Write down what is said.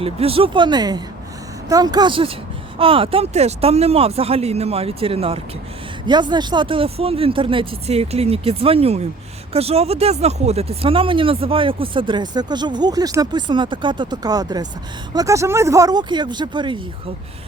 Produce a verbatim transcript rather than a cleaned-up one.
Біжу по неї. Там кажуть, а, там теж, там нема, взагалі нема ветеринарки. Я знайшла телефон в інтернеті цієї клініки, дзвоню їм. Кажу: "А ви де знаходитесь?" Вона мені називає якусь адресу. Я кажу: "В гуглі ж написана така-то така адреса". Вона каже: "Ми два роки як вже переїхали".